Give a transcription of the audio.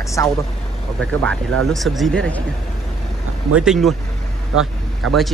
Sau thôi. Còn về cơ bản thì là nước sâm zin hết anh chị nhé. Mới tinh luôn. Rồi, cảm ơn chị.